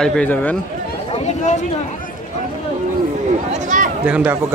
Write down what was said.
পেয়ে যাবেন। দেখুন ব্যাপক।